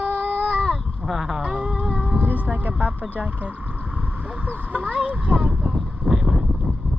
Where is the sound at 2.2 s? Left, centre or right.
Right.